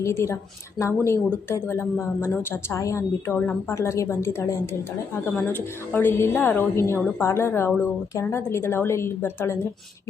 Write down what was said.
ಎಲ್ಲಿದ್ದೀರಾ, ನಾವು ನೀವು ಹುಡುಕ್ತಾ ಇದ್ವಲ್ಲ ಮನೋಜ, ಛಾಯಾ ಅಂದ್ಬಿಟ್ಟು ಅವಳು ನಮ್ಮ ಪಾರ್ಲರ್ಗೆ ಬಂದಿದ್ದಾಳೆ ಅಂತ ಹೇಳ್ತಾಳೆ. ಆಗ ಮನೋಜ್, ಅವಳು ಇಲ್ಲಿಲ್ಲ ರೋಹಿಣಿ, ಅವಳು ಪಾರ್ಲರ್, ಅವಳು ಕೆನಡಾದಲ್ಲಿದ್ದಾಳೆ, ಅವಳು ಎಲ್ಲಿಗೆ ಬರ್ತಾಳೆ ಅಂದರೆ.